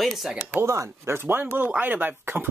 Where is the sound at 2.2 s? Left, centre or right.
Right.